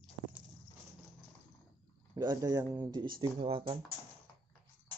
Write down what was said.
Nggak ada yang diistimewakan.